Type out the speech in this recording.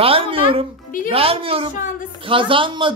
Vermiyorum. Biliyorum. Vermiyorum. Şu anda Kazanmadım.